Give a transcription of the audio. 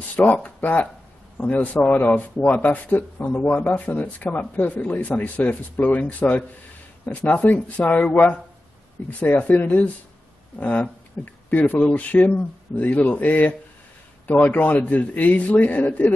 Stock, but on the other side I've wire buffed it on the wire buff and it's come up perfectly. It's only surface blueing, so that's nothing. So you can see how thin it is. A beautiful little shim. The little air die grinder did it easily, and it did